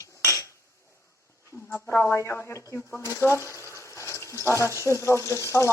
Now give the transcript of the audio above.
Набрала я огірків, помідор. Зараз ще зроблю салат.